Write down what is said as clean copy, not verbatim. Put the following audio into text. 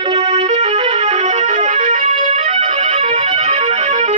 (no speech)